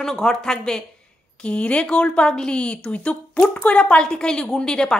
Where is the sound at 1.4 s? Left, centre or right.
Left.